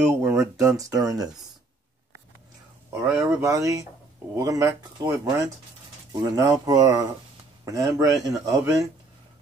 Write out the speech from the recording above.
When we're done stirring this. Alright everybody, welcome back to Cook with Brent. We're gonna now put our banana bread in the oven.